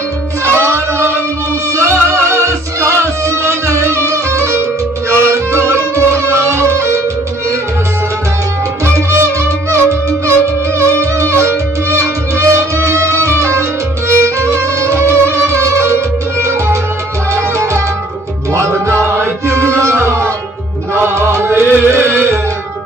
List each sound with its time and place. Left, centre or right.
0.5 s music: right
8.8 s music: right
19.0 s chant: right
20.9 s music: right